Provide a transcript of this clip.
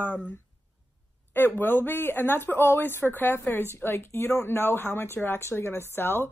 It will be, and that's what always for craft fairs, like, you don't know how much you're actually going to sell.